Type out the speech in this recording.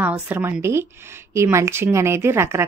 అవసరం అండి. ఈ మల్చింగ్ అనేది రకరకాల.